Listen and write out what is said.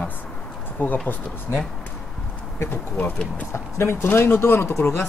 ここがポストですね。で、ここを開けます。ちなみに隣のドアのところが